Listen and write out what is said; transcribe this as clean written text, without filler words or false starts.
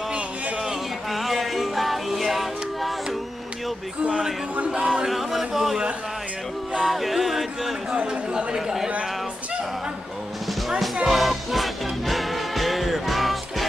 Soon you'll be crying. Down of all your lying. Yeah, just look at me now. I'm gonna walk like a man. Yeah.